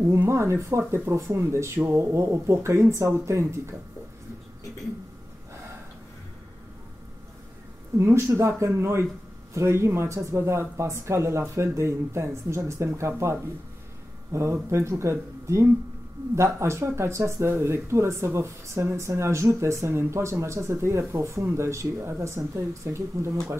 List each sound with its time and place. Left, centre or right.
0.3 s speech: right
8.0 s speech: right